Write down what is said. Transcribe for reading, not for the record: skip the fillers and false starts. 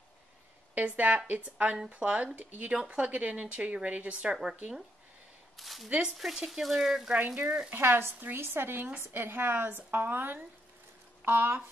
is that it's unplugged. You don't plug it in until you're ready to start working. This particular grinder has three settings. It has on, off,